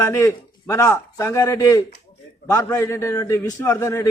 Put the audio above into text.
అని మన Sangareddy bar president అయినటువంటి విష్ణువర్ధన్ రెడ్డి.